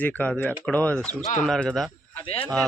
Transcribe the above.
కాదు, ఎక్కడో చూస్తున్నారు కదా. ఆ.